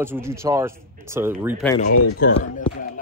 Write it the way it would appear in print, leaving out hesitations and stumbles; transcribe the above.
Much would you charge to repaint a whole car?